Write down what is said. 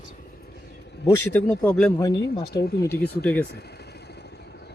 বড়শিতে কোনো প্রবলেম হয়নি, মাছটা অটোমেটিকই ছুটে গেছে।